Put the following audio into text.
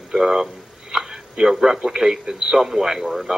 you know, replicate in some way or another.